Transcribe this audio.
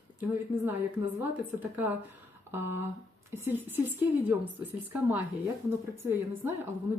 Я навіть не знаю, як назвати, це така сільське відьомство, сільська магія. Як воно працює, я не знаю, але воно